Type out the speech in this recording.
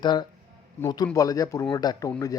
এটা নতুন বলা যায়, পুরোনোটা একটা অন্য জায়গায়।